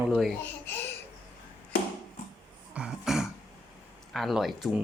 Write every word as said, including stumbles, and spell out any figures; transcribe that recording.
เลย อร่อยจุง